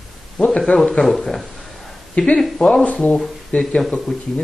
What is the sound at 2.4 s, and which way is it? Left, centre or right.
Speech, centre.